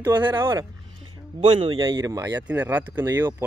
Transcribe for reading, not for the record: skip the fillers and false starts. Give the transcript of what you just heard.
¿Qué va a hacer ahora? Bueno, doña Irma, ya tiene rato que no llego por